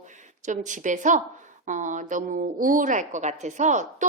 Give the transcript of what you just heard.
좀 집에서 너무 우울할 것 같아서 또.